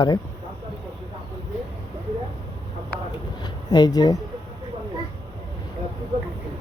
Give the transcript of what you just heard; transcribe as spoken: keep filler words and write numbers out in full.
পারে। এই যে।